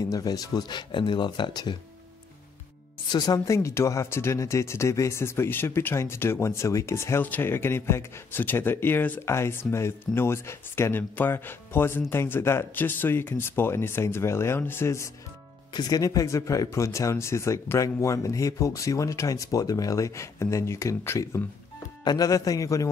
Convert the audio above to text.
Eating their vegetables, and they love that too. So something you don't have to do on a day-to-day basis, but you should be trying to do it once a week, is health check your guinea pig. So check their ears, eyes, mouth, nose, skin and fur, paws and things like that, just so you can spot any signs of early illnesses. Because guinea pigs are pretty prone to illnesses like ringworm and hairpoke, so you want to try and spot them early and then you can treat them. Another thing you're going to